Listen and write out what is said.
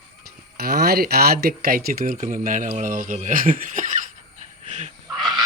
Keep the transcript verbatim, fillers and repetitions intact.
ആര് ആദ്യം കഴിച്ച് തീർക്കുന്നെന്നാണ് നമ്മൾ നോക്കുന്നത്.